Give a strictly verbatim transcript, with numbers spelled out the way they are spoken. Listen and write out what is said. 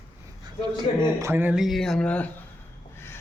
তো ফাইনালি আমরা।